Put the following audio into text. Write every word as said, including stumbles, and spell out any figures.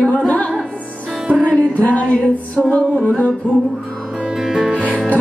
Нас пролетает словно пух.